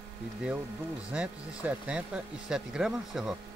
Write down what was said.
E deu 277 gramas, seu Roque?